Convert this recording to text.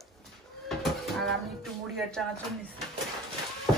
আর আমি একটু মুড়ি আর চানাচুর নিচ্ছি।